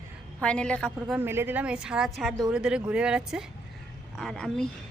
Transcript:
Finally কাপড়গুলো মেলে দিলাম। এই ছাড়া ছাড় দৌড়ে দৌড়ে ঘুরে বেড়াচ্ছে, আর আমি।